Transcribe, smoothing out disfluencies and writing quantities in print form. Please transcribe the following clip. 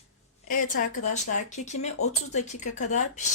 Evet arkadaşlar, kekimi 30 dakika kadar pişirdim.